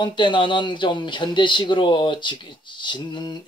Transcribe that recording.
때는 좀 현대식으로 짓는.